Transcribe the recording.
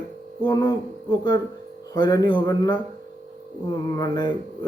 কোনো প্রকার হয়রানি হবেন না, মানে।